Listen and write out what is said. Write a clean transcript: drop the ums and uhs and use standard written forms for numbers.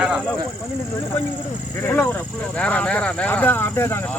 நேரா நேரா நேரா. அப்படியே தாங்க.